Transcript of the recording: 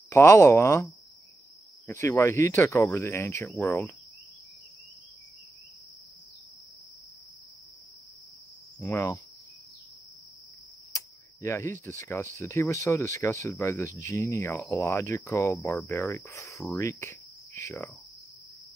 Apollo, huh? You can see why he took over the ancient world. Well, yeah, he's disgusted. He was so disgusted by this genealogical barbaric freak show.